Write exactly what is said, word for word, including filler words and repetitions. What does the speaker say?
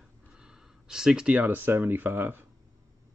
sixty out of seventy-five.